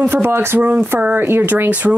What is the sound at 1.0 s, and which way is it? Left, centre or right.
Speech, right.